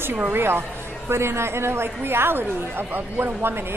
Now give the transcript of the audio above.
She were real, but in a like reality of what a woman